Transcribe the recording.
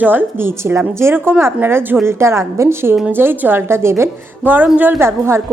জল দিয়েছিলাম। যেরকম আপনারা ঝোলটা রাখবেন সেই অনুযায়ী জলটা দেবেন। গরম জল ব্যবহার।